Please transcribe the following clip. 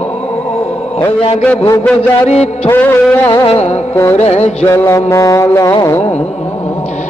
ওই আগে ভোগ জারি থোয়া করে জলমল।